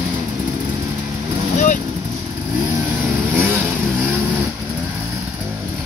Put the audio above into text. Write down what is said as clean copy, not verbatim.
Allee, hoi.